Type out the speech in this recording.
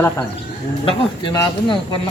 Balatan. Nako, tinapon na.